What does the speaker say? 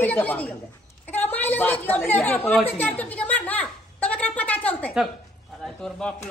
एकरा माय लग दियो, अपने चार चोटी के मार ना तब एकरा पता चलतै। चल अरे तोर बाप।